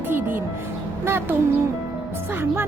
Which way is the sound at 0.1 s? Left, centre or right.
Right.